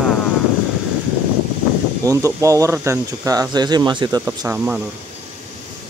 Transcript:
Untuk power dan juga ACC masih tetap sama lur.